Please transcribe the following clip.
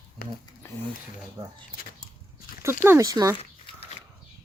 Bunun hepsi berbat. Tutmamış mı?